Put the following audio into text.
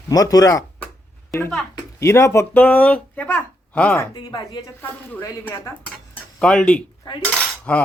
मथुरा. इकडं पहा. हिना फक्त. हे पहा. हा. मी सांगते, ही भाजी याच्यात काढून घेऊ राहिली मी आता. काळडी. काढली. हा.